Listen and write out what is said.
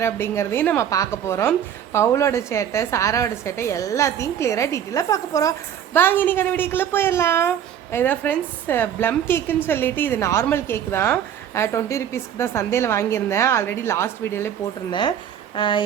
அப்படிங்கிறதையும் நம்ம பார்க்க போகிறோம். பவுலோட சேட்டை, சாராவோட சேட்டை எல்லாத்தையும் கிளியராக டீட்டெயிலாக பார்க்க போகிறோம். வாங்க இன்னைக்கான வீடியோக்குள்ளே போயிடலாம். இதான் ஃப்ரெண்ட்ஸ் ப்ளம் கேக்குன்னு சொல்லிட்டு இது நார்மல் கேக் தான். 20 ருபீஸ்க்கு தான் சந்தையில் வாங்கியிருந்தேன். ஆல்ரெடி லாஸ்ட் வீடியோலேயே போட்டிருந்தேன்.